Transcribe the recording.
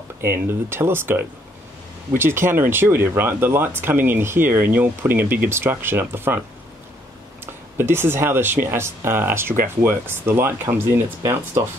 End of the telescope, which is counterintuitive, right? The light's coming in here and you're putting a big obstruction up the front. But this is how the Schmidt astrograph works. The light comes in, it's bounced off